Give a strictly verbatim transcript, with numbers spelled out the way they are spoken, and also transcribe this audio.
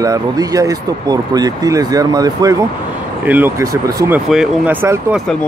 La rodilla, esto por proyectiles de arma de fuego, en lo que se presume fue un asalto. Hasta el momento.